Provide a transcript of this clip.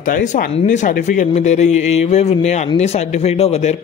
So అన్ని certificate మీ దగ్గర ఏవేవి ఉన్నాయో అన్ని సర్టిఫికేట్ ఒక దగ్గర.